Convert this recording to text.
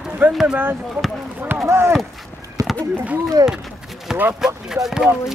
Defender, man. Man! What are you doing? What the fuck you guys?